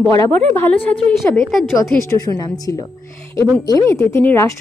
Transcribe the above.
বরাবরের ভালো ছাত্র হিসাবে তার যথেষ্ট সুনাম ছিল এবং এমএতে তিনি রাষ্ট্র।